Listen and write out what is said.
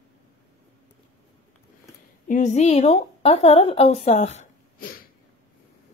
يزيل أثر الأوساخ.